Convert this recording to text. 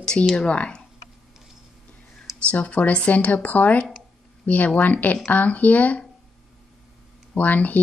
To your right. So for the center part, we have one add on here, one here.